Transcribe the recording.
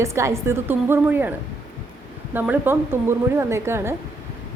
Yes guys, ഇത് തുമ്പൂർമുഴിയാണ്. നമ്മളിപ്പം തുമ്പൂർമുഴി വന്നേക്കാണ്.